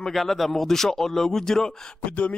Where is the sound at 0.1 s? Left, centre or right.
Centre.